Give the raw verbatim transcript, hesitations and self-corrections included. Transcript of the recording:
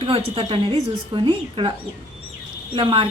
వచ్చేటట్టు అనేది చూసుకొని ఇక్కడ ఇలా మార్క్.